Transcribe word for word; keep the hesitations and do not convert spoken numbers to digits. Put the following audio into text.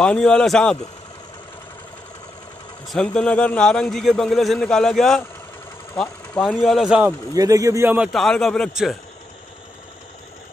पानी वाला सांप संतनगर नारंग जी के बंगले से निकाला गया पा, पानी वाला सांप। ये देखिए भैया हमारा ताड़ का वृक्ष है।